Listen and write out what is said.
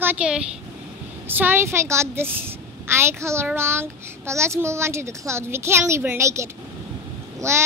Sorry if I got this eye color wrong, but let's move on to the clothes. We can't leave her naked.